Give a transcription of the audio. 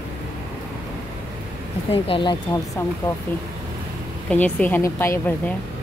I think I like to have some coffee. Can you see honey pie over there?